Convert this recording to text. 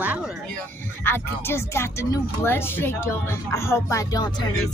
Louder. I just got the new blood shake, y'all. I hope I don't turn this.